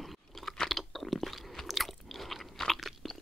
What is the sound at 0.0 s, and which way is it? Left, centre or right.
Chewing, centre.